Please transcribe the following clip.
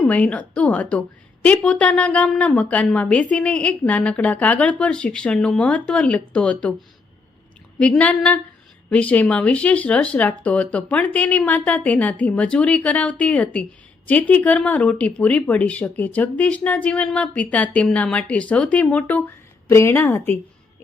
મહેનતુ હતો. તે પોતાના ગામના મકાનમાં બેસીને એક નાનકડા કાગળ પર શિક્ષણનું મહત્વ લખતો હતો. વિજ્ઞાનના વિષયમાં વિશેષ રસ રાખતો હતો, પણ તેની માતા તેનાથી મજૂરી કરાવતી હતી, જેથી ઘરમાં રોટી પૂરી પડી શકે. જગદીશના જીવનમાં પિતા તેમના માટે સૌથી મોટું પ્રેરણા હતી.